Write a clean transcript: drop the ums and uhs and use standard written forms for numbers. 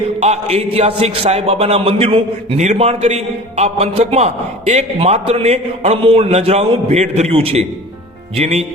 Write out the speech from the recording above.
આ ઐતિહાસિક સાંઈબાબાના મંદિરનું નિર્માણ કરી આ પંથકમાં એક માત્રને અણમોલ નજરાણું ભેટ ધર્યું છે, જેની.